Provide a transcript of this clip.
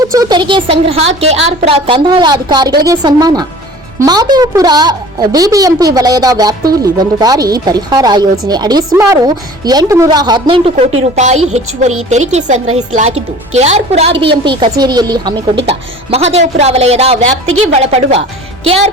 ಹೆಚ್ಚು ತೆರಿಗೆ ಸಂಗ್ರಹ, ಕೆಆರ್ಪುರ ಕಂದಾಯ ಅಧಿಕಾರಿಗಳಿಗೆ ಸನ್ಮಾನ. ಮಹದೇವಪುರ ಬಿಬಿಎಂಪಿ ವಲಯದ ವ್ಯಾಪ್ತಿಯಲ್ಲಿ ಒಂದು ಬಾರಿ ಪರಿಹಾರ ಯೋಜನೆ ಅಡಿ ಸುಮಾರು 818 ಕೋಟಿ ರೂಪಾಯಿ ಹೆಚ್ಚುವರಿ ತೆರಿಗೆ ಸಂಗ್ರಹಿಸಲಾಗಿದ್ದು, ಕೆಆರ್ಪುರ ಬಿಬಿಎಂಪಿ ಕಚೇರಿಯಲ್ಲಿ ಹಮ್ಮಿಕೊಂಡಿದ್ದ ಮಹದೇವಪುರ ವಲಯದ ವ್ಯಾಪ್ತಿಗೆ ಒಳಪಡುವ ಕೆಆರ್.